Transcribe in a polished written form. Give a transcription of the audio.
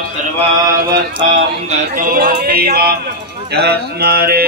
सर्वावस्थां गतोऽपि वा यः स्मरे।